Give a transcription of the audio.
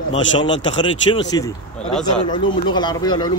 ما شاء الله، انت خريج شنو سيدي؟ خريج دار العلوم اللغة العربية والعلوم.